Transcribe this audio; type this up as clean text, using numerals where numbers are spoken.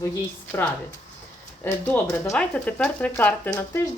Своїй справі. Добре, давайте тепер три карти на тиждень.